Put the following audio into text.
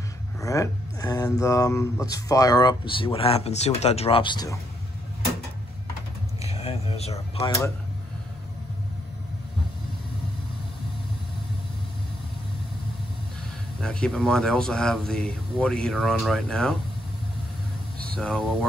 All right, and let's fire up and see what happens, see what that drops to. Okay, there's our pilot. Now keep in mind, I also have the water heater on right now. So we're